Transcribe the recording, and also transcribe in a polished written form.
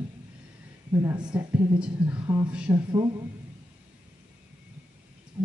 With that step pivot and half shuffle.